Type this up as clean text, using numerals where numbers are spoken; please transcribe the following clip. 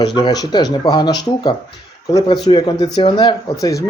До речі, теж непогана штука. Коли працює кондиціонер, оцей